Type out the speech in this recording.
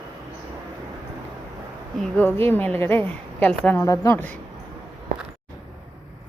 ಈಗ ಹೋಗಿ ಮೇಲ್ಗಡೆ ಕೆಲಸ ನೋಡೋದು ನೋಡ್ರಿ.